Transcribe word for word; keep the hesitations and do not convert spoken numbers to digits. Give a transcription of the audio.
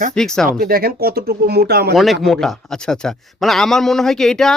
Six ounce. আপনি দেখেন কতটুকু মোটা আমাদের। অনেক মোটা। আচ্ছা আচ্ছা, মানে আমার মনে হয় কি এটা।